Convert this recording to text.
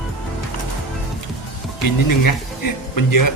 กินนิดนึงนะ มันเยอะ